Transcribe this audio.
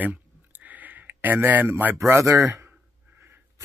And then my brother